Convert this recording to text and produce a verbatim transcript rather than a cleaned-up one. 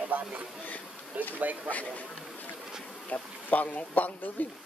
បាននេះដូចបែកខ្វាក់តែប៉ងប៉ងទៅវិញ។